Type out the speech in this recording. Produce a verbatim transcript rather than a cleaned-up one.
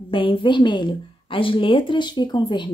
Bem vermelho. As letras ficam vermelhas.